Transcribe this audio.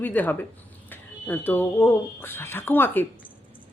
হবে। তো ও ঠাকুমাকে।